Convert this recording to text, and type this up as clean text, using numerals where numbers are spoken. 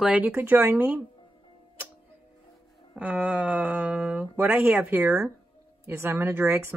Glad you could join me. What I have here is I'm going to drag some